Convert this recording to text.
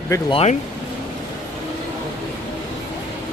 Big line.